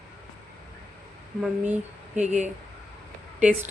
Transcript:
Mummy, हे घे, taste.